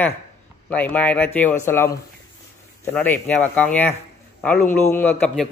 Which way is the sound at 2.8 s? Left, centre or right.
Centre.